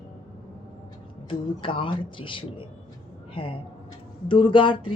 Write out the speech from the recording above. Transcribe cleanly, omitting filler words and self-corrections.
দুর্গার ত্রিশূলে। হ্যাঁ, দুর্গার।